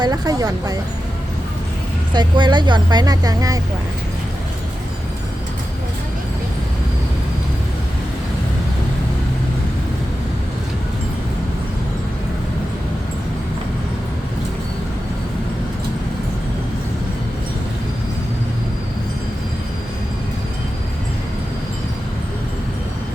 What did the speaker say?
แล้วค่อยหย่อนไป ใส่กรวยแล้วหย่อนไปน่าจะง่ายกว่า